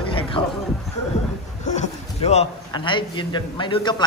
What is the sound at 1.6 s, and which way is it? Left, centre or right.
A man's voice, left.